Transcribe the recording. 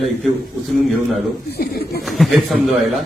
इथे उचलून घेऊन आलो हेच समजवायला.